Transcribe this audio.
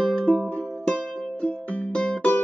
(no speech)